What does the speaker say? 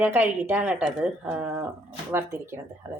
ഞാൻ കഴുകിയിട്ടാണ് കേട്ടോ അത് വറുത്തിരിക്കുന്നത്. അത്.